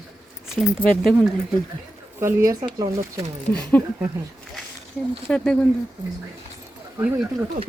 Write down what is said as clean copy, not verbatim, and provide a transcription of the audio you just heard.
అసలు ఎంత పెద్దగా ఉందండి. 12 ఇయర్స్ అట్లా ఉండొచ్చేమో. ఎంత పెద్దగా ఉందో. ఇదిగో ఇటు.